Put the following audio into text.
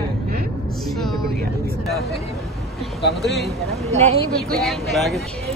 So yeah. नहीं, बिल्कुल।